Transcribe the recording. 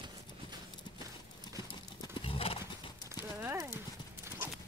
เอ้ย